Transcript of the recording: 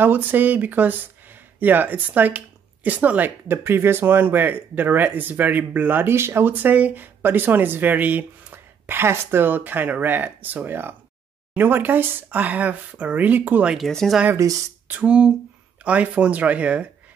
I would say, because yeah, it's not like the previous one where the red is very bloodish, I would say, but this one is very pastel kind of red. So yeah. You know what guys, I have a really cool idea. Since I have these two iPhones right here,